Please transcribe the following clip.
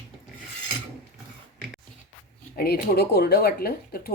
आणि थोडं कोरडं वाटलं तर.